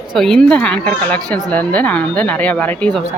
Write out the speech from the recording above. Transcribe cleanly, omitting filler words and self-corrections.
So இந்த hanger கலெக்ஷன்ஸ்லேருந்து நான் வந்து நிறையா வெரைட்டிஸ் ஆஃப்.